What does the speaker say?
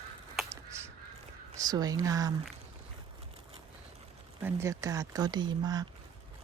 สวยงาม บรรยากาศก็ดีมาก